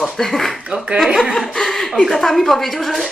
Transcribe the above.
Okej. I tata mi powiedział, że